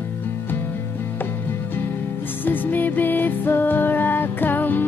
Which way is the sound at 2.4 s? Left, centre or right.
Left.